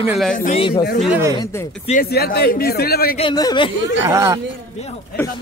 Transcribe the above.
Le hizo así. Sí, es cierto, es invisible porque no se ve.